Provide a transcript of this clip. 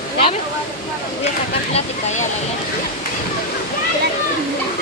¿Ya ves? Voy a sacar plática ya la.